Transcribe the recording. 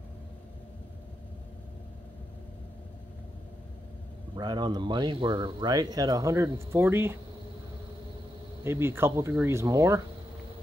Right on the money. We're right at 140, maybe a couple degrees more.